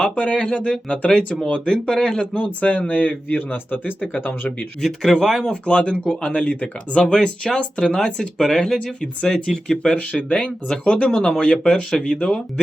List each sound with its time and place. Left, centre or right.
0.2 s speech: left
2.4 s speech: left
4.1 s speech: left
5.1 s speech: centre
5.5 s speech: left
7.0 s speech: left
9.9 s speech: left